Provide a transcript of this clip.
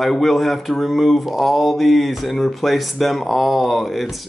I will have to remove all these and replace them all. It's